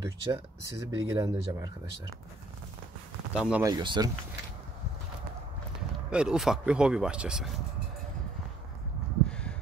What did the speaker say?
Gördükçe sizi bilgilendireceğim arkadaşlar. Damlamayı göstereyim. Böyle ufak bir hobi bahçesi.